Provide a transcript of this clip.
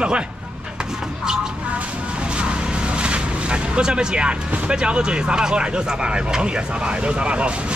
块。来，阁啥物食？欲食阁一个300块来，倒300来，五方来300来，倒300块。